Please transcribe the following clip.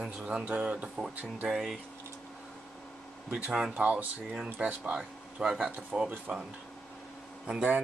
Since it was under the 14-day return policy in Best Buy, so I got the full refund. And then